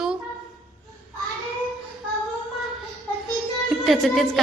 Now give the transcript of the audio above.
त्याचं तेच.